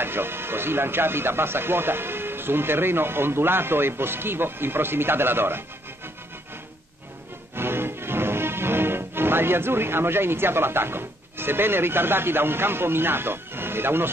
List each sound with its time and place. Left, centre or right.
0.0 s speech: right
7.5 s music: right